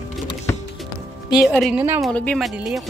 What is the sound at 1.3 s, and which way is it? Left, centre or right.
Speech, centre.